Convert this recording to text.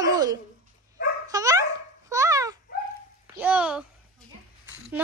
তামোল। খাবা? খোৱা। কিয়?